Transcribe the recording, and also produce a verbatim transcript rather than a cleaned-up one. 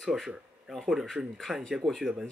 测试，然后或者是你看一些过去的文。